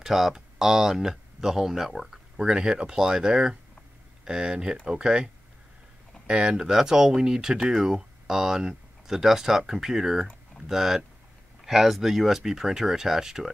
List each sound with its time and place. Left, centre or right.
0.0 s speech: centre
2.3 s speech: centre